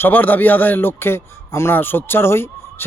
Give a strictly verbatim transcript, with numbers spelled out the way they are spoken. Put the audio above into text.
সবার দাবি আদায়ের লক্ষ্যে আমরা সোচ্চার হই।